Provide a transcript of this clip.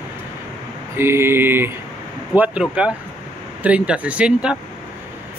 4K 3060.